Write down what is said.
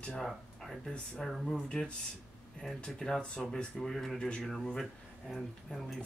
I removed it and took it out. So basically what you're going to do is you're going to remove it and leave.